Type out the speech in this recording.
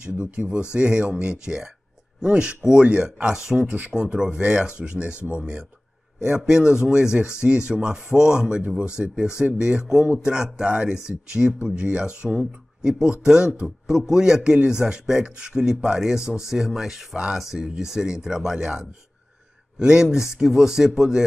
Do que você realmente é. Não escolha assuntos controversos nesse momento. É apenas um exercício, uma forma de você perceber como tratar esse tipo de assunto e, portanto, procure aqueles aspectos que lhe pareçam ser mais fáceis de serem trabalhados. Lembre-se que você poderá